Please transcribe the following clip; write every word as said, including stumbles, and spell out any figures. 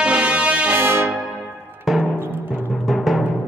(no speech)